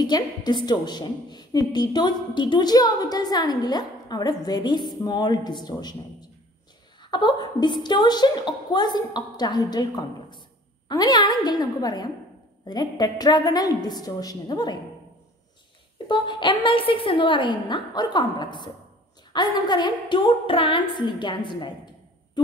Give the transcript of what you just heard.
Significant distortion. ഇനി T2G orbitals ആണെങ്കിൽ അവിടെ very small distortion ആയിരിക്കും. അപ്പോൾ distortion occurs in octahedral complex. അങ്ങനെയാണെങ്കിൽ നമുക്ക് പറയാം അതിനെ ടെട്രാഗണൽ ഡിസ്റ്റോർഷൻ എന്ന് പറയാം. ഇപ്പോൾ ML6 എന്ന് പറയുന്ന ഒരു കോംപ്ലക്സ്, അത് നമുക്കറിയാം 2 ട്രാൻസ് ലിഗാൻസ് ഉണ്ടായിരിക്കും.